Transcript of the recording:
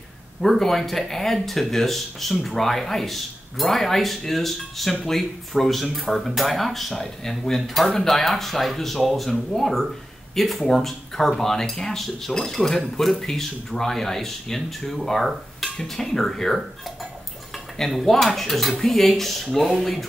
We're going to add to this some dry ice. Dry ice is simply frozen carbon dioxide, and when carbon dioxide dissolves in water, it forms carbonic acid. So let's go ahead and put a piece of dry ice into our container here and watch as the pH slowly